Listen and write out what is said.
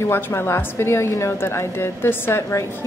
You watched my last video, you know that I did this set right